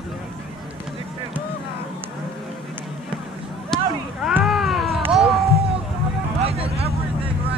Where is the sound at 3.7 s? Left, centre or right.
Centre.